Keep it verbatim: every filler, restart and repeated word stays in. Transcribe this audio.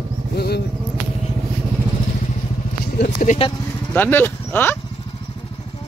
के गर्छ यार धन्य।